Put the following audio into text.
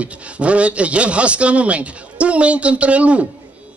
Որ եւ հասկանում ենք, ում ենք ընտրելու։